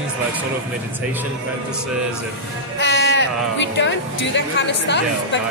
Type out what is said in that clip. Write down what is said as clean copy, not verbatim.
Like sort of meditation practices and We don't do that kind of stuff, but